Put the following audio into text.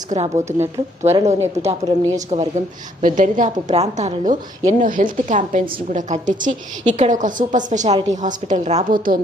తీసుకురాబోతున్నట్లు, త్వరలోనే పిఠాపురం నియోజకవర్గం దరిదాపు ప్రాంతాలలో ఎన్నో హెల్త్ క్యాంపెయిన్స్ కూడా కట్టించి ఇక్కడ ఒక super speciality hospital రాబోతోంది.